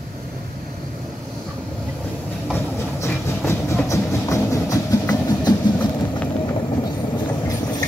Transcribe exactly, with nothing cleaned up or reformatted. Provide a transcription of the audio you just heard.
(no speech)